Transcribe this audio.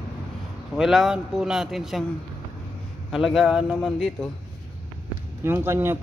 So kailangan po natin siyang alagaan naman dito yung kanya.